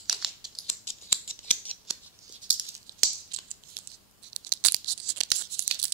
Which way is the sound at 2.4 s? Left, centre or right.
Right.